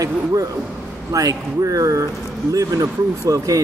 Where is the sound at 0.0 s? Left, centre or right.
Right.